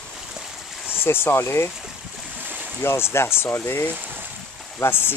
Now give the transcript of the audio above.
3 ساله، 11 ساله و.